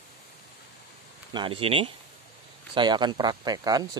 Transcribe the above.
Nah, di sini saya akan praktekkan.